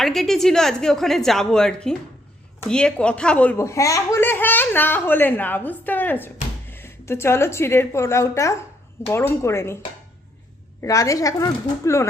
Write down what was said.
টার্গেটই ছিল আজকে ওখানে যাবো আর কি, গিয়ে কথা বলবো, হ্যাঁ হলে হ্যাঁ, না হলে না, বুঝতে পেরেছো? তো চলো চিড়ের পোলাওটা গরম করে নিই। রাজেশ এখনো ঢুকলো না।